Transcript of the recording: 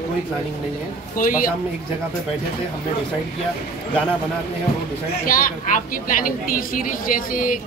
कोई प्लानिंग नहीं है। कोई बस हम एक जगह पे बैठे थे, हमने डिसाइड किया गाना बनाते हैं और वो डिसाइड क्या आपकी planning T series जैसे?